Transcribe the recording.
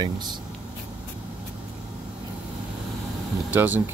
And it doesn't